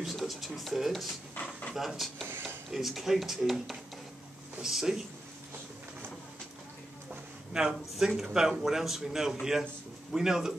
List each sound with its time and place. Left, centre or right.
0.0 s speech: centre
2.2 s a sound: right
2.7 s speech: centre
7.5 s speech: centre